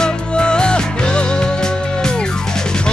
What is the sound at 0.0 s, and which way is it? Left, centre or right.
Music, left.